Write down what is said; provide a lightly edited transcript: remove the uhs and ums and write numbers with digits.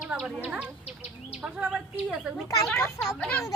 বাড়ি না? ফলসলা বাড়ি কি আছে? কালকে।